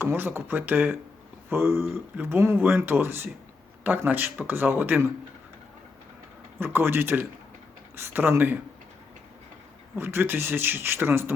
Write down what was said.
Можна купити в любому воєнторзі. Так, начебто казав один руководитель страны в 2014.